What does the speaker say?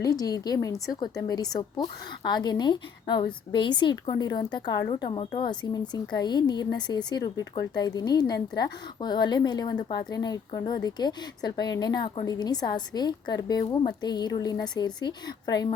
ಜೀರಿಗೆ, ಮೆಣಸು, ಕೊತ್ತಂಬರಿ ಸೊಪ್ಪು, ಹಾಗೆಯೇ ಬೇಯಿಸಿ ಇಟ್ಕೊಂಡಿರುವಂಥ ಕಾಳು, ಟೊಮೊಟೊ, ಹಸಿಮೆಣಸಿನ್ಕಾಯಿ ನೀರನ್ನ ಸೇರಿಸಿ ರುಬ್ಬಿಟ್ಕೊಳ್ತಾ ಇದ್ದೀನಿ. ನಂತರ ಒಲೆ ಮೇಲೆ ಒಂದು ಪಾತ್ರೆನ ಇಟ್ಕೊಂಡು ಅದಕ್ಕೆ ಸ್ವಲ್ಪ ಎಣ್ಣೆನ ಹಾಕ್ಕೊಂಡಿದ್ದೀನಿ. ಸಾಸಿವೆ, ಕರಿಬೇವು ಮತ್ತು ಈರುಳ್ಳಿನ ಸೇರಿಸಿ ಫ್ರೈ.